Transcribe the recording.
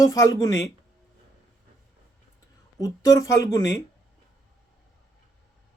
Falguni, Uttar Falguni.